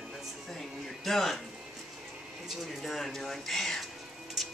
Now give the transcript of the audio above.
That's the thing. When you're done, it's when you're done, you're like, damn.